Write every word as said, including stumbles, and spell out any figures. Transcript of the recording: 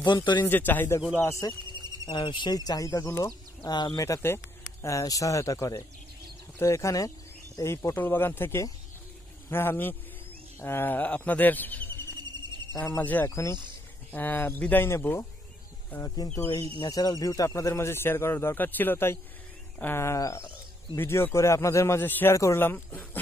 অভ্যন্তরীণ যে চাহিদাগুলো আছে সেই চাহিদাগুলো মেটাতে সহায়তা করে। তো এখানে এই পটল বাগান থেকে আমি আপনাদের মাঝে এখনই বিদায় নেব, কিন্তু এই ন্যাচারাল ভিউটা আপনাদের মাঝে শেয়ার করার দরকার ছিল, তাই ভিডিও করে আপনাদের মাঝে শেয়ার করলাম।